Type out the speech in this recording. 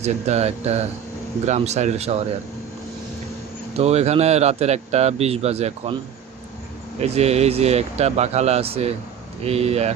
Jeddah একটা গ্রাম সাইডের শহরে আর কি। তো এখানে রাতের 1:20 বাজে এখন। এই যে একটা বাখালা আছে, এই।